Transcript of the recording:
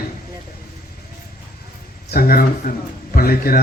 Changaram Pallikkara.